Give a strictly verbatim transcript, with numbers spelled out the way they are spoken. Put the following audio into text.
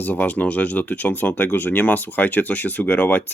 Ważną rzecz dotyczącą tego, że nie ma, słuchajcie, co się sugerować.